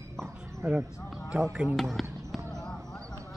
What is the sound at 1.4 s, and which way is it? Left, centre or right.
Speech, centre.